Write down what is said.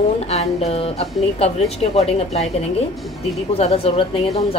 And अपनी coverage के according apply करेंगे। दीदी को ज़्यादा ज़रूरत नहीं है तो हम।